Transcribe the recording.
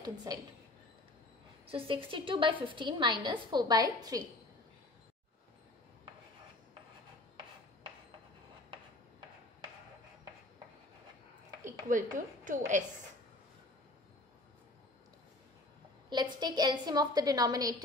Hand side. So 62 by 15 minus 4 by 3. Equal to 2s. Let's take LCM of the denominator.